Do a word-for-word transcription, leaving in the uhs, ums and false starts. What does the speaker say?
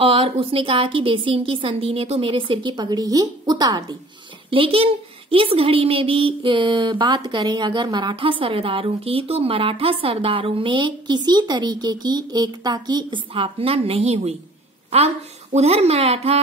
और उसने कहा कि बेसिन की संधि ने तो मेरे सिर की पगड़ी ही उतार दी। लेकिन इस घड़ी में भी बात करें अगर मराठा सरदारों की, तो मराठा सरदारों में किसी तरीके की एकता की स्थापना नहीं हुई। अब उधर मराठा।